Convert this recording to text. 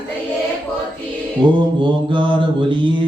ஓம் ஓங்கார ஒலியே.